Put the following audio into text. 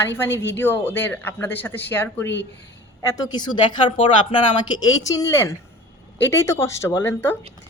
Funny funny video ওদের আপনাদের সাথে শেয়ার করি, এত কিছু দেখার পরও আপনারা আমাকে এই চিনলেন, এটাই তো কষ্ট বলেন তো।